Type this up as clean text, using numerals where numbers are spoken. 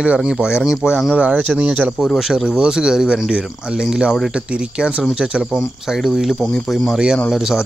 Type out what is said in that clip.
ഇറങ്ങിപ്പോയി അങ്ങ് താഴെ ചെന്ന് കഴിഞ്ഞാൽ ചിലപ്പോൾ ഒരു പക്ഷേ റിവേഴ്സ് കയറി വരേണ്ടി വരും. അല്ലെങ്കിൽ അവിടെ ഇട്ട് തിരിക്കാൻ ശ്രമിച്ചാൽ ചിലപ്പം സൈഡ് വീല് പൊങ്ങിപ്പോയി മറിയാനുള്ളൊരു സാധ്യത.